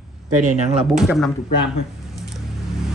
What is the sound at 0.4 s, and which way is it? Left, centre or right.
Speech, right.